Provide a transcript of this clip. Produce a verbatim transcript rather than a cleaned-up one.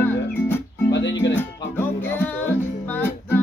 Yeah. But then you're gonna have to pump the water up to it.